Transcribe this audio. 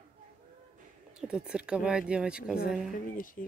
Это цирковая девочка Зена. Видишь, ей.